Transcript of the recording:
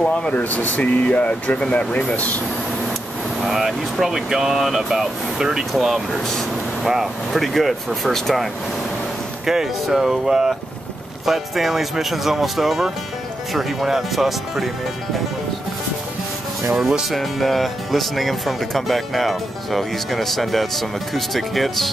Kilometers has he driven that Remus? He's probably gone about 30 kilometers. Wow, pretty good for first time. Okay, so Flat Stanley's mission's almost over. I'm sure he went out and saw some pretty amazing penguins. And we're listening him from to come back now. So he's going to send out some acoustic hits.